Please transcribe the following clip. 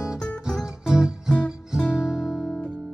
(no speech)